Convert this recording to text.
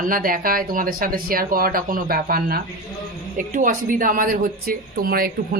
রান্না দেখায় তোমাদের সাথে শেয়ার করাটা কোনো ব্যাপার না, একটু অসুবিধা আমাদের হচ্ছে, তোমরা একটু।